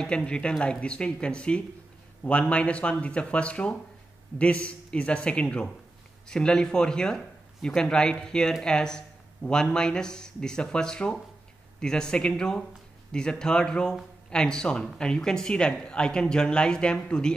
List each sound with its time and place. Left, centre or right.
0.0 s speech: centre